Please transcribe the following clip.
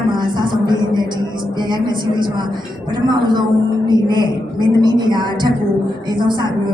မှာစဆုံပြီးနေဒီပြန်ရိုက်မဲ့ series မှာပထမဆုံးအနေနဲ့မင်းသမီးနေရာထက်ကိုအရင်ဆုံးစပြီးတော့။